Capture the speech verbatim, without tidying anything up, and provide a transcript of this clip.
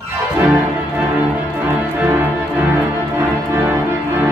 (no speech)